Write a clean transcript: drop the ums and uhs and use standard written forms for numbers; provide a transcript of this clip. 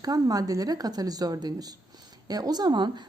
Maddelere katalizör denir. O zaman